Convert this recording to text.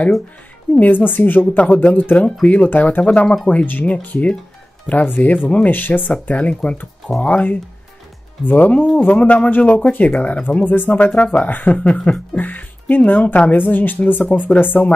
E mesmo assim o jogo tá rodando tranquilo, tá? Eu até vou dar uma corridinha aqui pra ver. Vamos mexer essa tela enquanto corre. Vamos dar uma de louco aqui, galera. Vamos ver se não vai travar. E não, tá? Mesmo a gente tendo essa configuração.